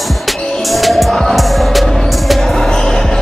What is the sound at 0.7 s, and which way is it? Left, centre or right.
Music, centre.